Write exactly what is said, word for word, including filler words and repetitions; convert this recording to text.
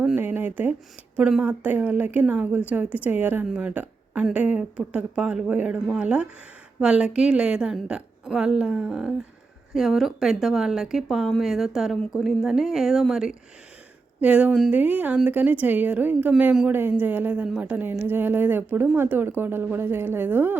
నేనైతే ఇప్పుడు మా అత్తయ్య వాళ్ళకి నాగుల చవితి చేయరనమాట. అంటే పుట్టకు పాలు పోయడము అలా వాళ్ళకి లేదంట. వాళ్ళ ఎవరు పెద్దవాళ్ళకి పాము ఏదో తరుముకునిందని ఏదో మరి ఏదో ఉంది, అందుకని చెయ్యరు. ఇంకా మేము కూడా ఏం చేయలేదన్నమాట. నేను చేయలేదు ఎప్పుడు, మా తోడికోడలు కూడా చేయలేదు.